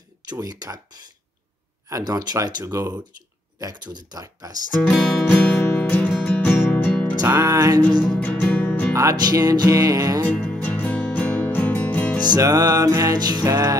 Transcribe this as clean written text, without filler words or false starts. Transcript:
To wake up and don't try to go back to the dark past. Times are changing so much faster.